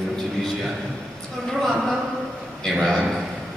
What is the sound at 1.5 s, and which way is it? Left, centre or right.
A man's voice, centre.